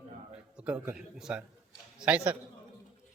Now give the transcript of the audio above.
Okay sir, Sai sir.